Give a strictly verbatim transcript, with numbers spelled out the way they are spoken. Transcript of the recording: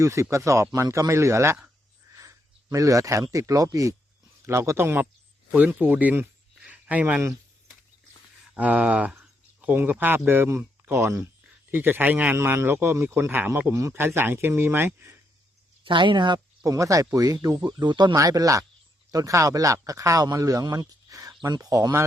อยู่สิบกระสอบมันก็ไม่เหลือละ ไม่เหลือแถมติดลบอีก เราก็ต้องมาฟื้นฟูดิน ให้มัน คงสภาพเดิมก่อนที่จะใช้งานมัน แล้วก็มีคนถามว่าผมใช้สารเคมีไหม ใช้นะครับ ผมก็ใส่ปุ๋ยดูดูต้นไม้เป็นหลัก ต้นข้าวเป็นหลักถ้าข้าวมันเหลืองมัน มันผอมมา